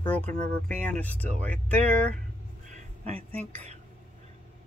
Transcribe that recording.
Broken rubber band is still right there. I think.